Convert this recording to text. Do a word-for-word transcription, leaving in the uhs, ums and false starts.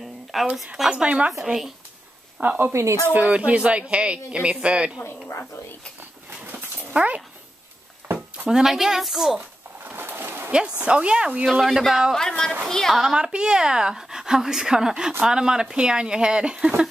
I was playing, I was playing Rocket League. Uh, Opie needs food. He's like, hey, give me food. Playing Rocket League. All right. Well, then I And we did guess. school. Yes. Oh, yeah. You learned about onomatopoeia. Onomatopoeia. I was gonna onomatopoeia on your head.